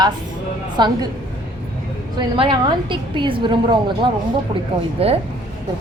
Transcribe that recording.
சங்கு. ஸோ இந்த மாதிரி ஆன்டிக் பீஸ் விரும்புகிறவங்களுக்குலாம் ரொம்ப பிடிக்கும் இது.